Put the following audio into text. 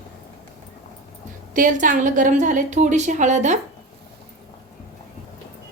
तेल चांगलं गरम झाले, थोडीशी हळद.